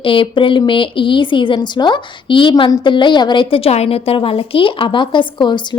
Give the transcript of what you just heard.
April, మే ఈ సీజన్స్లో ఈ మంత్లో ఎవరైతే జాయిన్ అవుతారో వాళ్ళకి అబాకస్ కోర్సులో.